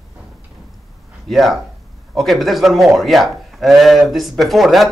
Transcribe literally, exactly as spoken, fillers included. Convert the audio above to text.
Yeah. Okay, but there's one more. Yeah. Uh, this before that.